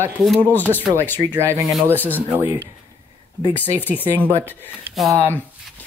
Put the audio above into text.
Pool noodles just for like street driving. I know this isn't really a big safety thing, but